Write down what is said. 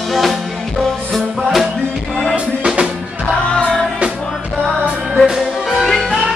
Que yo soy para ti, tan importante.